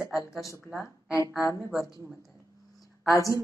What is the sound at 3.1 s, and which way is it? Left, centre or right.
Speech, left.